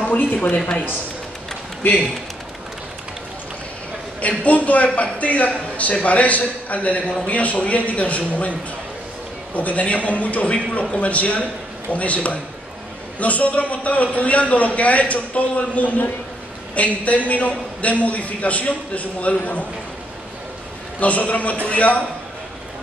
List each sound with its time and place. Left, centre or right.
0.1 s speech: left
4.2 s a man's voice: left
21.0 s a man's voice: left